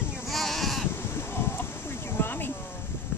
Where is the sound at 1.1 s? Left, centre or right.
Left.